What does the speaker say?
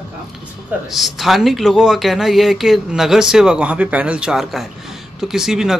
काम इसको कर रहे थे। स्थानिक लोगों का कहना यह है कि नगर सेवक वहाँ पे पैनल 4 का है, तो किसी भी नगर।